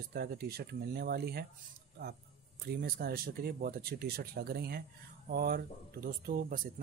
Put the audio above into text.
इस तरह की टी शर्ट मिलने वाली है। तो आप फ्री में इसका रजिस्टर करिए, बहुत अच्छी टी शर्ट लग रही हैं। और तो दोस्तों बस इतना।